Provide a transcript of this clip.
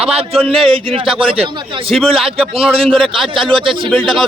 আবার জন্য এই জিনিসটা করেছে। সিভিল আজকে 15 দিন ধরে কাজ চালু আছে, সিভিল টাকা।